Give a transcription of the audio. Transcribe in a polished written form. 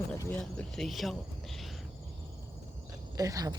แบบนี้เป็นสี่ช่อง ไปถาม